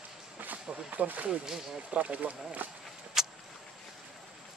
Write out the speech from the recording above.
បើវាមិនទាន់ឃើញហ្នឹងប្រាប់ឲ្យលោះណា។